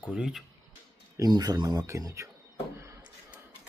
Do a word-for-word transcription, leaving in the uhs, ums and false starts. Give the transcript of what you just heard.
Курить і мусор мимо кинуть.